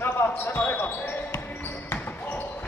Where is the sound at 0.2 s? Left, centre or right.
Left.